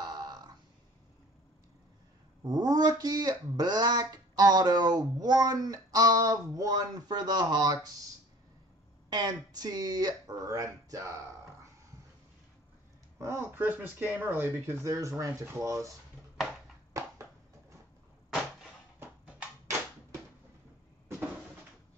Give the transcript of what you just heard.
Rookie black auto, 1 of 1 for the Hawks, Antti Raanta. Well, Christmas came early because there's Ranta Claus.